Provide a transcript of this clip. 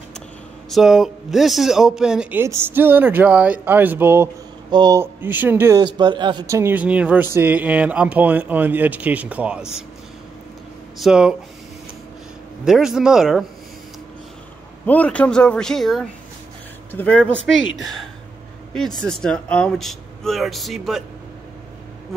So this is open. It's still energizable. Well, you shouldn't do this, but after 10 years in university, and I'm pulling on the education clause. So there's the motor. Motor comes over here to the variable speed heat system, which is really hard to see, but.